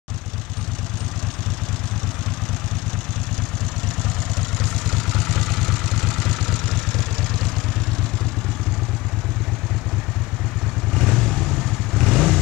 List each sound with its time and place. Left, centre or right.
4.6 s vehicle: centre
6.4 s vehicle: left
11.0 s vehicle: centre
11.9 s vehicle: centre